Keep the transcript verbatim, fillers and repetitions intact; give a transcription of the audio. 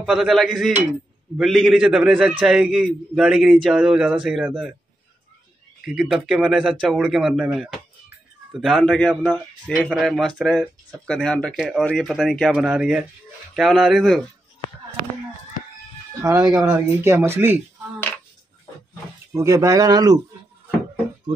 पता चला किसी बिल्डिंग के नीचे दबने से अच्छा है कि गाड़ी के नीचे आ जाओ, ज़्यादा सही रहता है, क्योंकि दब के मरने से अच्छा उड़ के मरने में है। तो ध्यान रखें अपना, सेफ रहे, मस्त रहे, सबका ध्यान रखें। और ये पता नहीं क्या बना रही है, क्या बना रही है तू? खाना में क्या बना रही है? क्या मछली? वो क्या बैगन आलू?